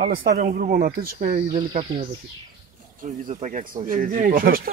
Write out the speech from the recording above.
Ale stawiam grubo na tyczkę i delikatnie na docisk. Widzę tak jak sąsiedzi. Większość.